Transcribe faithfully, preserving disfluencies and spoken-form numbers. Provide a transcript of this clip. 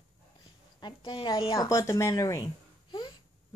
I don't know. What about the mandarin? Huh?